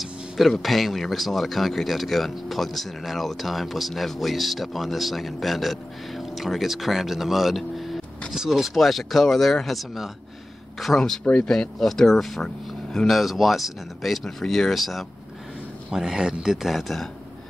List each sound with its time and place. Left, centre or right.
0.0 s speech: centre
11.3 s speech: centre
11.8 s speech: centre
15.9 s speech: centre
16.6 s speech: centre